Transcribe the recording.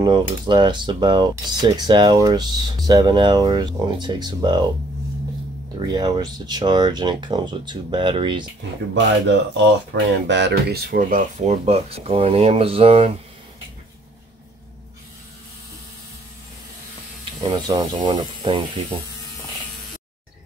Novas lasts about 6 hours, 7 hours. Only takes about 3 hours to charge, and it comes with 2 batteries. You can buy the off-brand batteries for about $4. Go on Amazon. Amazon's a wonderful thing, people.